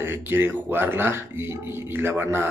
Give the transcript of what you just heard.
Quieren jugarla y la van a